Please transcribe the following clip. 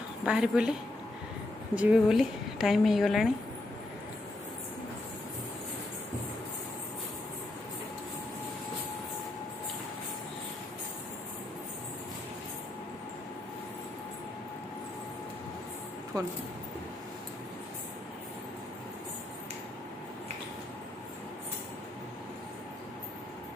ବାହାରି ପଡ଼ିଲି ଯିବି ବୋଲି, ଟାଇମ୍ ହେଇଗଲାଣି। ଫୋନ୍।